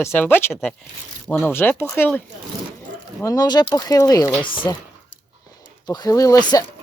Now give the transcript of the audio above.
Ви бачите? Воно вже похилилося. Похилилося.